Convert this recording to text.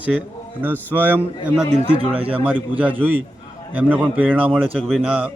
છે અને સ્વયં એમના દિલથી જોડાય છે. અમારી પૂજા જોઈ એમને પણ પ્રેરણા મળે છે કે ભાઈ ના.